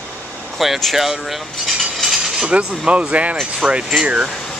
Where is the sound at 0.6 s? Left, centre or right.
Centre.